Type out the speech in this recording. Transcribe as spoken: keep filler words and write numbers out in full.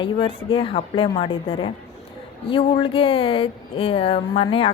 ಡೈವರ್ಸ್ಗೆ apply ಮಾಡಿದ್ದಾರೆ. ಇವಳಿಗೆ ಮನೆ.